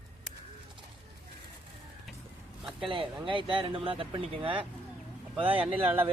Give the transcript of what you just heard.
மக்களே, வெங்காயத்தை 2 3 கட் பண்ணிக்கோங்க. அப்போதான் எண்ணெயில் நல்லா.